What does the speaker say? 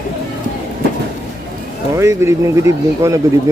Okay, good evening po. No, good evening.